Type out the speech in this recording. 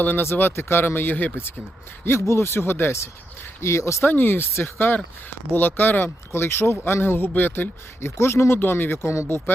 Називати карами єгипетськими. Їх було всього 10. І останньою з цих кар була кара, коли йшов ангел-губитель, і в кожному домі, в якому був